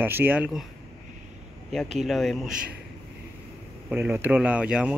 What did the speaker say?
Así algo. Y aquí la vemos por el otro lado. Ya vamos.